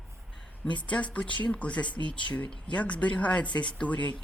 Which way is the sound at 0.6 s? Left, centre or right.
Left.